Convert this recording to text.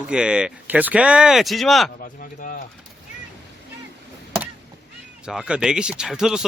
2개. 계속해! 지지마! 아, 마지막이다. 자, 아까 4개씩 잘 터졌어.